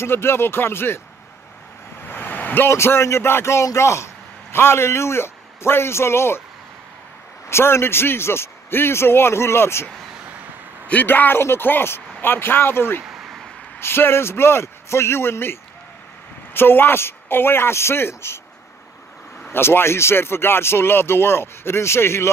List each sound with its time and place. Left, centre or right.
0.0 s a man's voice: left
2.0 s vehicle: left
2.7 s a man's voice: left
7.4 s speech: left
10.9 s a man's voice: left
13.0 s a sound: centre
13.7 s a man's voice: left
19.5 s speech: left